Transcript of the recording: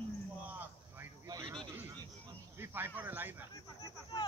We fight for alive है।